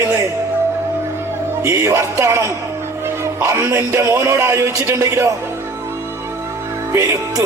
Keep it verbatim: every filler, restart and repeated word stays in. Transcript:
ഈ വർത്താനം അന്ന് എന്റെ മോനോടാ ചോദിച്ചിട്ടുണ്ടെങ്കിലോ പെരുത്തു.